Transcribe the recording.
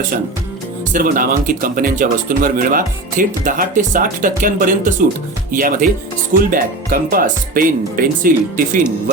सर्व नामांकित कंपन्यांच्या वस्तूंवर मिळवा थेट 10 ते 60 टक्क्यांपर्यंत सूट. यामध्ये school bag, compass, pen, pencil, tiffin.